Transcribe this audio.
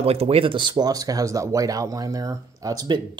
Like the way that the swastika has that white outline there, it's a bit